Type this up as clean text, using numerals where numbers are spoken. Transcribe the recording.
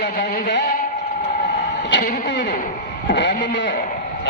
భాగంగా చెరుకూరు గ్రామంలో.